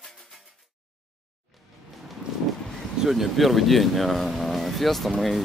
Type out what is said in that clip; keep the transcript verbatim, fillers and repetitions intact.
Сегодня первый день феста, мы